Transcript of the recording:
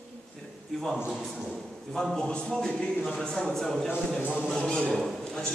Іван Богослов. Іван Богослов, який і написав оце об'явлення Івану Богослову. Значить,